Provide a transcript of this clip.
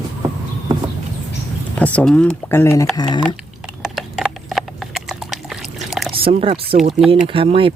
ผสมกันเลยนะคะ สำหรับสูตรนี้นะคะไม่